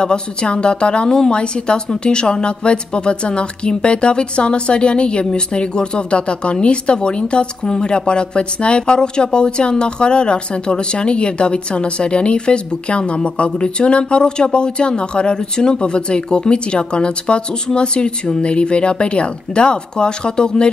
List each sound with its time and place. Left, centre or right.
0.0 s speech: left